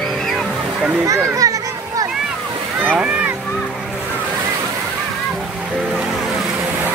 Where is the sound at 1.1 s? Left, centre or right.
Right.